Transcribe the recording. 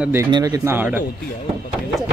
देखने में कितना हार्ड है। होती है वो तो पता है।